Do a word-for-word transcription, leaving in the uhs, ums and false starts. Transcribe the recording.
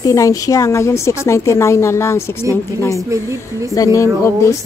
Ninety-nine siya. Ngayon six ninety-nine na lang, six ninety-nine. The name of this.